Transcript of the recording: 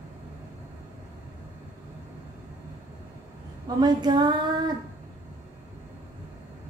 Oh my God!